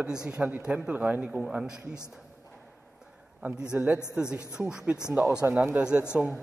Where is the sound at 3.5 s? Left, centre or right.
Centre.